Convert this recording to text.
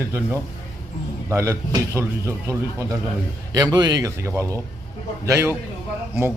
জন্য, নাহলে 30, 40, 40-50 জন এমনি হয়ে গেছে ভালো। যাই হোক, মুখ।